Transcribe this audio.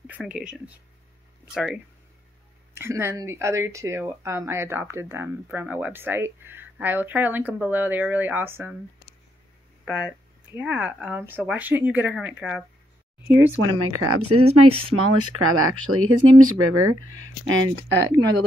Different occasions. Sorry. And then the other two, I adopted them from a website. I will try to link them below. They were really awesome. But yeah, so why shouldn't you get a hermit crab? Here's one of my crabs. This is my smallest crab, actually. His name is River, and ignore the